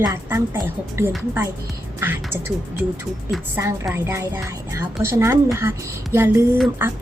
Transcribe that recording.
ลาตั้งแต่ 6 เดือนขึ้นไป อาจจะถูก YouTube ปิดสร้างรายได้ได้นะคะ เพราะฉะนั้นนะคะอย่าลืมอัป